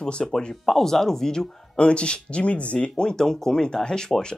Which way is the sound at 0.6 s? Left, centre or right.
Centre.